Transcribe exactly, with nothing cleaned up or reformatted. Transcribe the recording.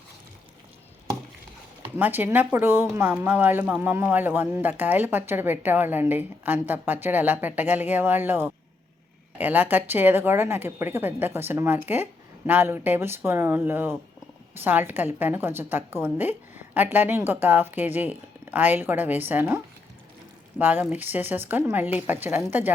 మా చిన్నప్పుడు మా అమ్మ వాళ్ళు, మా అమ్మమ్మ వాళ్ళు వంద కాయలు పచ్చడి పెట్టేవాళ్ళండి. అంత పచ్చడి ఎలా పెట్టగలిగేవాళ్ళు, ఎలా ఖర్చు అయ్యేది కూడా నాకు ఇప్పటికీ పెద్ద క్వశ్చన్ మార్కే. నాలుగు టేబుల్ స్పూన్లు సాల్ట్ కలిపాను, కొంచెం తక్కువ ఉంది. అట్లానే ఇంకొక half KG oil కూడా వేసాను. బాగా మిక్స్ చేసేసుకొని మళ్ళీ పచ్చడి అంతా.